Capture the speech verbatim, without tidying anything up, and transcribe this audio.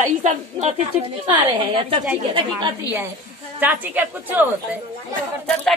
ई सब अथी चुटकी मारे है, चाची के देखी कथी है, चाची के कुछो होते। चाचा।